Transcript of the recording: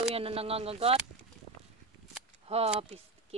Yan na nangangagat. Ha, piski.